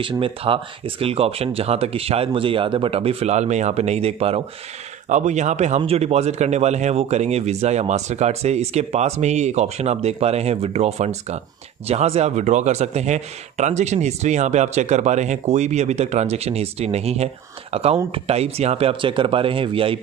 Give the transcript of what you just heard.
में था स्क्रिल का ऑप्शन, जहां तक कि शायद मुझे याद है, बट अभी फ़िलहाल मैं यहाँ पे नहीं देख पा रहा हूँ। अब यहाँ पे हम जो डिपॉजिट करने वाले हैं वो करेंगे वीज़ा या मास्टर कार्ड से। इसके पास में ही एक ऑप्शन आप देख पा रहे हैं विड्रॉ फंड्स का, जहाँ से आप विड्रॉ कर सकते हैं। ट्रांजैक्शन हिस्ट्री यहाँ पे आप चेक कर पा रहे हैं, कोई भी अभी तक ट्रांजैक्शन हिस्ट्री नहीं है। अकाउंट टाइप्स यहाँ पे आप चेक कर पा रहे हैं, VIP।